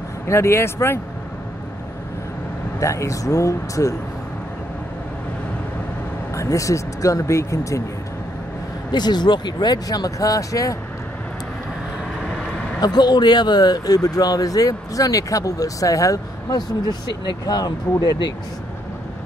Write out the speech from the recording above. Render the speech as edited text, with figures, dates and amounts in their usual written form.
You know the air spray? That is rule 2. And this is going to be continued. This is Rocket Reg, I'm a car share. I've got all the other Uber drivers here. There's only a couple that say ho. Most of them just sit in their car and pull their dicks.